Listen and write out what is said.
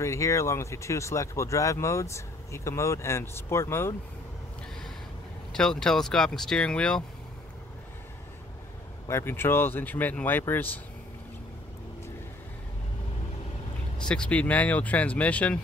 Right here, along with your two selectable drive modes, Eco mode and Sport mode. Tilt and telescoping steering wheel. Wiper controls, intermittent wipers. 6-speed manual transmission.